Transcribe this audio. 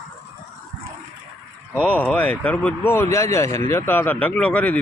ઓહો, તરબૂચ બહુ જાજા છે ને, જતા હતા ઢગલો કરી દીધો.